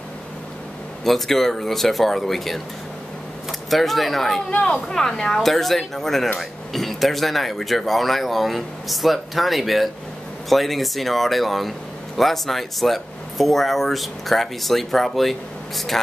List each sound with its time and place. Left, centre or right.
1.0 s speech: centre
3.7 s speech: centre
4.5 s speech: centre